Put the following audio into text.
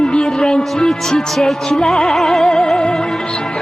Bir renkli çiçekler.